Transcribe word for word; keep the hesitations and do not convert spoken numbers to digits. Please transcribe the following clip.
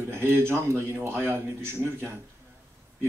Heyecanla yine o hayalini düşünürken bir